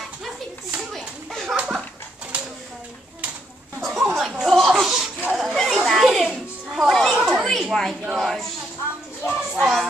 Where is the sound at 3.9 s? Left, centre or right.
Centre.